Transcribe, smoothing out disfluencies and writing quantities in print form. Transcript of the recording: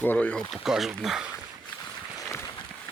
Скоро його покажуть на.